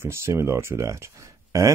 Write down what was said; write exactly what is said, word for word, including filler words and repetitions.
Similar to that. And